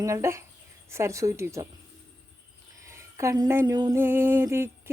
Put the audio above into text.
നിങ്ങളുടെ സരസ്വതി ടീച്ചർ. കണ്ണനു നേദിക്ക.